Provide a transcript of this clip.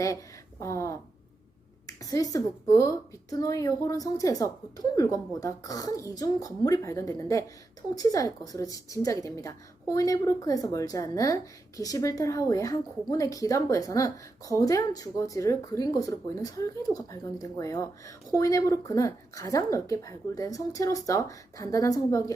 스위스 북부 비트노이어 호른 성채에서 보통 물건보다 큰 이중 건물이 발견됐는데 통치자의 것으로 짐작이 됩니다. 호이네부르크에서 멀지 않는 기시빌텔하우의 한 고분의 기단부에서는 거대한 주거지를 그린 것으로 보이는 설계도가 발견이 된 거예요. 호이네부르크는 가장 넓게 발굴된 성채로서 단단한 성벽이